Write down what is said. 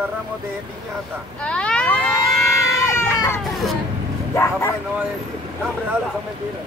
Ramos de piñata. ¡Ah! Ah, bueno, no va a decir. No, hombre, dale, son mentiras.